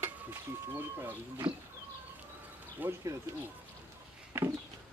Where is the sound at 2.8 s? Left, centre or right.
Right.